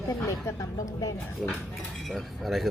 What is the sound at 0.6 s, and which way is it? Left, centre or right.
Speech, left.